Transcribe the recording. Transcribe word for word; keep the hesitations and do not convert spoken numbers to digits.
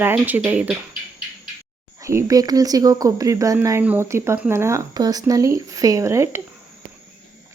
Branch ಇದೆ ಇದು. ಈ ಬೇಕ್ರಿಲಿ ಸಿಗೋ ಕೊಬ್ಬರಿ ಬನ್ ಆ್ಯಂಡ್ ಮೋತಿ ಪಾಕ್ ನನ್ನ ಪರ್ಸ್ನಲಿ ಫೇವ್ರೆಟ್.